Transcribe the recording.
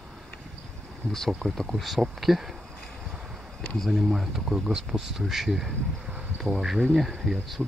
Высокой такой сопке. Занимает такое господствующее положение. И отсюда.